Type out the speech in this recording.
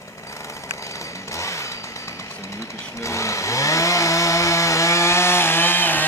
Möglichst schnell.